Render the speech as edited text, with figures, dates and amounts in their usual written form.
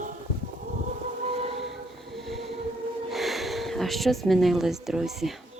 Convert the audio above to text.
А що змінилось, друзі?